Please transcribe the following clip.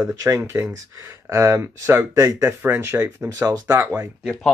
The Chain Kings. So they differentiate for themselves that way. The